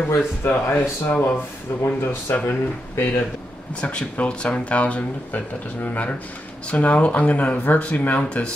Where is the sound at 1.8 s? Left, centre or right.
Left.